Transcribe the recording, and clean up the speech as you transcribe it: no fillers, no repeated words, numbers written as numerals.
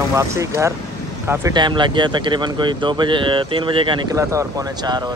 वापसी घर काफ़ी टाइम लग गया, तकरीबन कोई 2 बजे 3 बजे का निकला था और 3:45 हो।